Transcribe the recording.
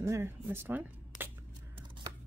There, missed one.